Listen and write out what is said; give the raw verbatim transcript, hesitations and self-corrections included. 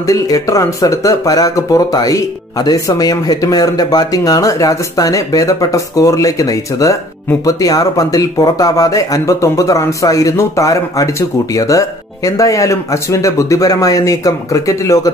പന്തിൽ എട്ട് റൺസ് എടുത്ത് പരാഗ് പുറത്തായി. അതേസമയം ഹെറ്റ്മെയറിന്റെ ബാറ്റിംഗാണ് രാജസ്ഥാനെ ഭേദപ്പെട്ട സ്കോറിലേക്ക് നയിച്ചത്. മുപ്പത്തിയാറ് പന്തിൽ പുറത്താവാതെ അൻപത്തൊമ്പത് റൺസായിരുന്നു താരം അടിച്ചുകൂട്ടിയത്. എന്തായാലും അശ്വിന്റെ ബുദ്ധിപരമായ നീക്കം ക്രിക്കറ്റ് ലോകത്ത്.